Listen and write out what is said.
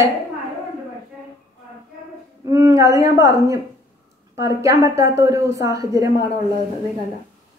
അത് ഞാൻ പറഞ്ഞു, പറിക്കാൻ പറ്റാത്ത ഒരു സാഹചര്യമാണ് ഉള്ളത്. അതേ കണ്ട.